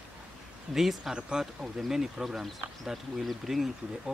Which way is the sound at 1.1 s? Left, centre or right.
Right.